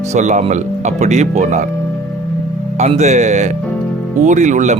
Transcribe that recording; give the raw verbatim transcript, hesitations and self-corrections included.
சொல்லாமல் அப்படியே போனார். அந்த ஊரில் உள்ள.